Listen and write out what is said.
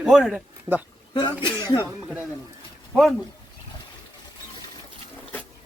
Phone எடு. இந்தா. Phone.